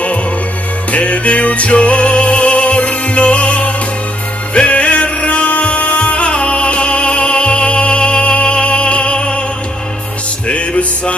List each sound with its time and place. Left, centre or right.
0.9 s music: left
10.5 s music: left